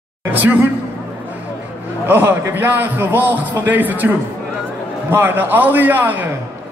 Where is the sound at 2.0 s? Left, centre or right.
Right.